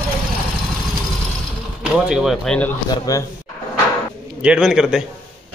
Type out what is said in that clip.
पहुंच गए भाई फाइनल घर पे। गेट बंद कर दे।